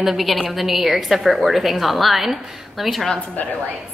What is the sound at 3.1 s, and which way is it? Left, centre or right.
Speech, left.